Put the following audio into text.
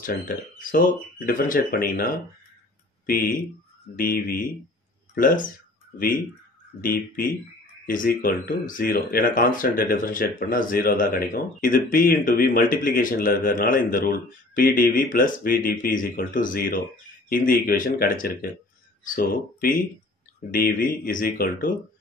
So differentiate பண்ணிங்கன்னா P dV plus V dP is equal to 0. ஏன்னா கான்ஸ்டன்ட்டை differentiate பண்ணால் 0 தான் கிடைக்கும். இது B into we மல்டிப்ளிகேஷனில் இருக்கிறதுனால இந்த rule P dV plus V dP is equal to 0 இந்த ஈக்குவேஷன் கிடச்சிருக்கு. So P dV is equal to